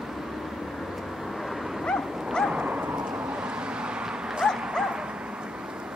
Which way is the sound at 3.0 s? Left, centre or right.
Right.